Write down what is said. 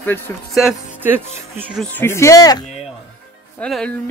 Je suis fière. Voilà.